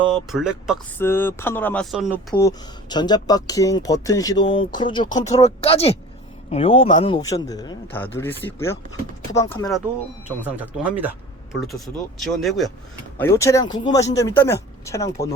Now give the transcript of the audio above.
블랙박스, 파노라마 선루프, 전자파킹, 버튼 시동, 크루즈 컨트롤까지 요 많은 옵션들 다 누릴 수 있고요. 후방 카메라도 정상 작동합니다. 블루투스도 지원되고요. 요 차량 궁금하신 점 있다면 차량 번호.